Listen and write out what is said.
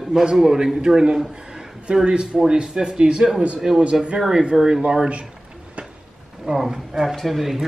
Muzzleloading during the 30s, 40s, 50s, it was a very, very large activity here.